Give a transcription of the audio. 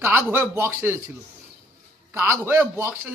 কাক হয়ে বক সেজেছিল, কাক হয়ে বক।